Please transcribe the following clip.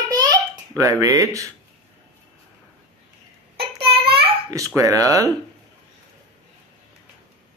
Rabbit. Rabbit. Squirrel.